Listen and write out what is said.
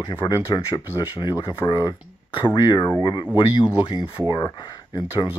Looking for an internship position? Are you looking for a career? What are you looking for in terms